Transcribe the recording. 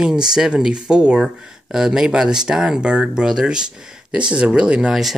1974, made by the Steinberg brothers. This is a really nice